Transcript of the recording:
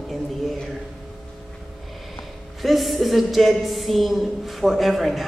In the air. This is a dead scene forever now.